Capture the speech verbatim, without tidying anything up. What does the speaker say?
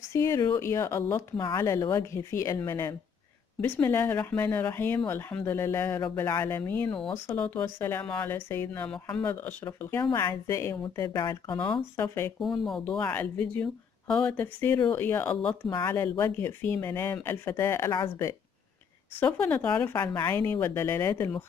تفسير رؤيا اللطم على الوجه في المنام. بسم الله الرحمن الرحيم، والحمد لله رب العالمين، والصلاة والسلام على سيدنا محمد أشرف اليوم أعزائي متابعي القناة، سوف يكون موضوع الفيديو هو تفسير رؤيا اللطم على الوجه في منام الفتاة العزباء. سوف نتعرف على المعاني والدلالات المختلفة.